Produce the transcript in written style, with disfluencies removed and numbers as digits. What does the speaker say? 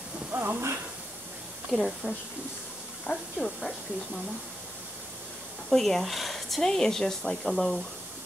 Get her a fresh piece. I'll get you a fresh piece, Mama. But yeah, today is just like a low.